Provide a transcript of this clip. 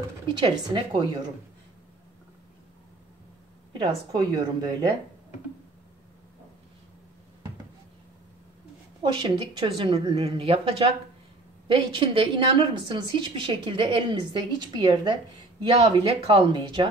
İçerisine koyuyorum. Biraz koyuyorum böyle. O şimdi çözünürlüğünü yapacak. Ve içinde inanır mısınız hiçbir şekilde elinizde hiçbir yerde yağ bile kalmayacak.